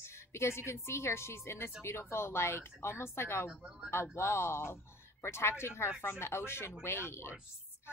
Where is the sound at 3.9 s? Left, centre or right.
Left.